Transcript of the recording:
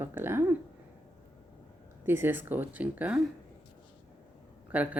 పక్కల తీసేసుకోవచ్చు. ఇంకా కరకర.